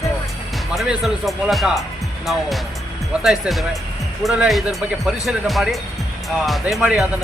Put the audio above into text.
ಮನವಿ ಸಲ್ಲಿಸುವ ಮೂಲಕ ನಾವು ಒತ್ತಾಯಿಸ್ತಾ ಇದ್ದೇವೆ. ಕೂಡಲೇ ಇದರ ಬಗ್ಗೆ ಪರಿಶೀಲನೆ ಮಾಡಿ, ದಯಮಾಡಿ ಅದನ್ನು.